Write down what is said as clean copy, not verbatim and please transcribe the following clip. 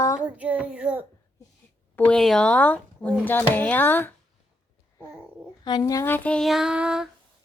뭐예요? 운전해요? 안녕하세요.